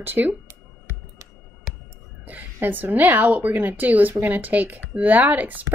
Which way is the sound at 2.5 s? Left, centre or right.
Right.